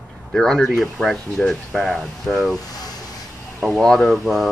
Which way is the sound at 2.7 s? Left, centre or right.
Left.